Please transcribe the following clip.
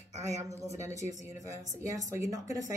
I am the loving energy of the universe. Yeah, so you're not going to